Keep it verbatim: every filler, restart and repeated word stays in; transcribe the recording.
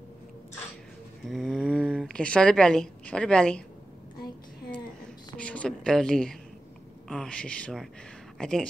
Mm. Okay, show the belly. Show the belly. I can't. I'm sore. Show the belly. Oh, she's sore. I think.